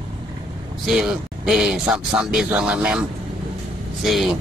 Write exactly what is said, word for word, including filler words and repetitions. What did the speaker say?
Se, e, sa, sa m bezwen mwen menm, se.